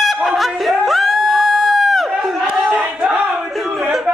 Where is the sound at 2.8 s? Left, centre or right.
Right.